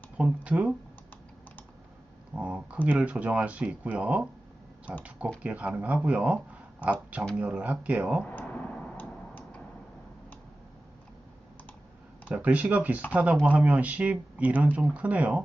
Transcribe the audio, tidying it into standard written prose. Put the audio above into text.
폰트 크기를 조정할 수 있고요. 자, 두껍게 가능하고요. 앞 정렬을 할게요. 자, 글씨가 비슷하다고 하면 11은 좀 크네요.